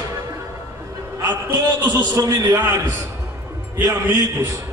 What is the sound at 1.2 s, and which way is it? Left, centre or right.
Speech, right.